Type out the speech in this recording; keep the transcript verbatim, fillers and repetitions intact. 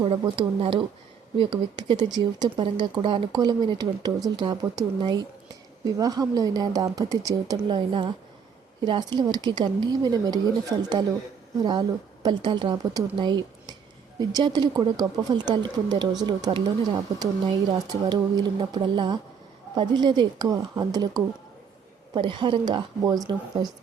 చూడబోతూ ఉన్నారు. మీ యొక్క వ్యక్తిగత జీవితం పరంగా కూడా అనుకూలమైనటువంటి రోజులు రాబోతూ ఉన్నాయి. వివాహంలో అయినా దాంపత్య జీవితంలో అయినా ఈ రాశుల వారికి గణనీయమైన మెరుగైన ఫలితాలు రాలు ఫలితాలు రాబోతూ ఉన్నాయి. విద్యార్థులు కూడా గొప్ప ఫలితాలు పొందే రోజులు త్వరలోనే రాబోతున్నాయి. ఈ రాశి వారు వీలున్నప్పుడల్లా పది లేదా ఎక్కువ అందులకు పరిహారంగా భోజనం.